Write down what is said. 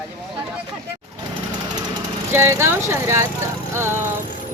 जळगाव शहरात.